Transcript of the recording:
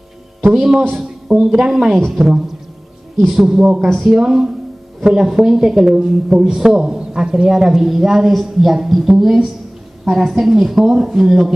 Tuvimos un gran maestro y su vocación fue la fuente que lo impulsó a crear habilidades y actitudes para ser mejor en lo que